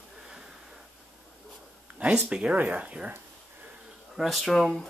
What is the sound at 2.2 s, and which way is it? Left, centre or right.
Speech, centre.